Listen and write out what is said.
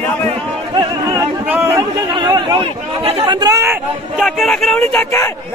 15 है, चक रख रौनी चक।